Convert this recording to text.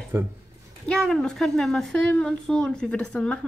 Filmen. Ja, genau, das könnten wir mal filmen und so und wie wir das dann machen.